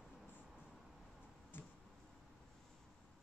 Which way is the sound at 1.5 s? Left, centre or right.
Left.